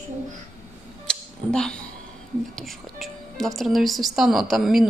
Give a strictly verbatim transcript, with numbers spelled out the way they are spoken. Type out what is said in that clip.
Да, я тоже хочу. Завтра на весы встану, а там минус.